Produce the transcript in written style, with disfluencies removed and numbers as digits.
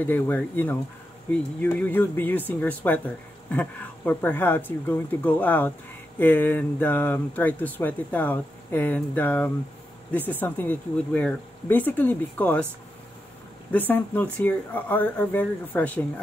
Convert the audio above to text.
Day where, you know, you'd be using your sweater or perhaps you're going to go out and try to sweat it out, and this is something that you would wear basically because the scent notes here are very refreshing.